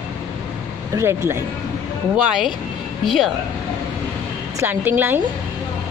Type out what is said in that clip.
Red line. Y here, slanting line.